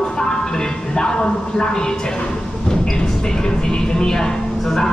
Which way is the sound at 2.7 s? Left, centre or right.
Centre.